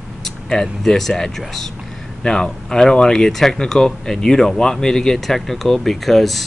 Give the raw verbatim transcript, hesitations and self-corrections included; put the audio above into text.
at this address. Now, I don't want to get technical, and you don't want me to get technical because